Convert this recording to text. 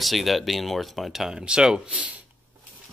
See that being worth my time. So.